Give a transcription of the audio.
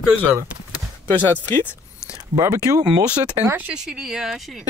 Keuze hebben. Keuze uit friet, barbecue, mosterd en... Waar is je chili?